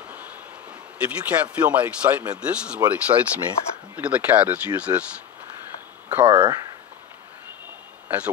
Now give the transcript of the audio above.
If you can't feel my excitement, this is what excites me. Look at the cat has used this car as a